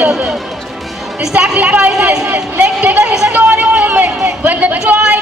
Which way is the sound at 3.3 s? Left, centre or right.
Right.